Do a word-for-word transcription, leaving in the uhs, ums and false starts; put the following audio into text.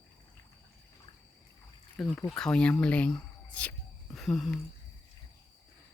เบิ่งภูเขายามแมลง